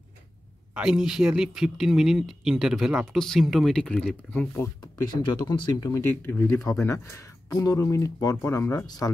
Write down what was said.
Initially 15 minute interval up to symptomatic relief, এবং patient যতক্ষণ symptomatic relief হবে না 15 মিনিট পর পর আমরা।